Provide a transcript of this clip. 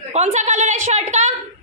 कौन सा कलर है शर्ट का?